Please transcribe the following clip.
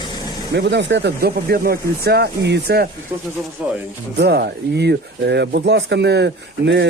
Ми будемо стояти до побідного кінця, і це Ніхто ж не заважає. Да, і, будь ласка, не.